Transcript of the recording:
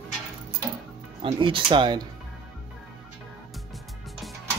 On each side.